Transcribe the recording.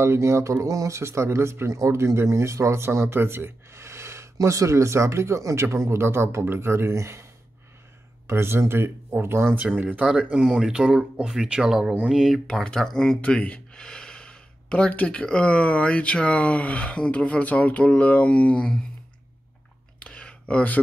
Aliniatul 1 se stabilesc prin ordin de ministru al sănătății. Măsurile se aplică începând cu data publicării prezentei ordonanțe militare în Monitorul Oficial al României, partea 1. Practic, aici, într-un fel sau altul, se